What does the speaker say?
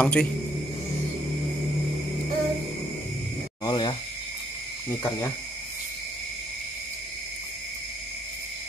Cuy. Nol ya. Ini ikannya.